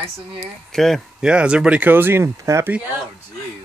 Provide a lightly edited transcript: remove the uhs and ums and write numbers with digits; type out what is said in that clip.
Nice in here. Okay. Yeah, is everybody cozy and happy? Yeah. Oh, geez.